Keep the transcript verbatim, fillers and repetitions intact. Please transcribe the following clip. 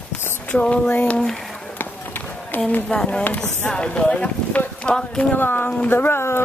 Strolling in Venice, walking along the road.